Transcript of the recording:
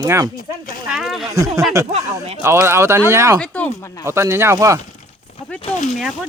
งาม เอาไหม เอาตันยาว ไปต้มมันน่ะ เอาตันยาวๆพ่อ เอาไปต้มแม่พอ